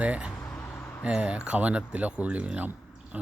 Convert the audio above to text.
கவனத்தில் கொள்ளுவினம்.